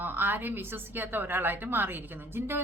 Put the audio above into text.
ആരെയും വിശ്വസിക്കാത്ത ഒരാളായിട്ട് മാറിയിരിക്കുന്നു. ജിൻഡോ.